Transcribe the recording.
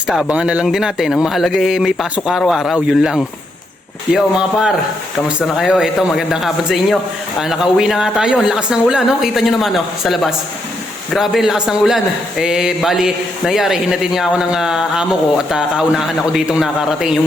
Basta abangan na lang din natin. Ang mahalaga eh may pasok araw-araw, yun lang. Yo mga par, kamusta na kayo? Ito, magandang hapon sa inyo. Nakauwi na nga tayo. Ang lakas ng ulan, no? Kita nyo naman, no? Sa labas. Grabe, ang lakas ng ulan. Eh, bali, nangyari, hinatid nga ako ng amo ko at kaunahan ako ditong nakarating. Yung